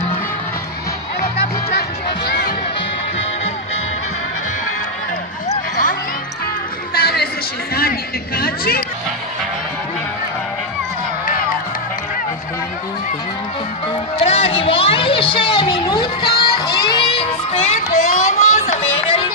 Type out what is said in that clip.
Tamle so še zadnji tekači. Dragi moji, še minutka in spet bomo zamenjali.